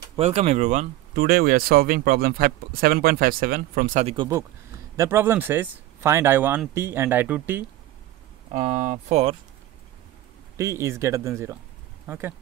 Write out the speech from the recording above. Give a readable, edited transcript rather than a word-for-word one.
Welcome everyone. Today we are solving problem 7.57 from Sadiku book. The problem says find I1t and I2t for t is greater than 0. Okay.